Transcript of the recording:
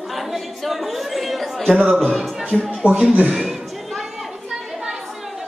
Cennet abla. Kim? O kimdi?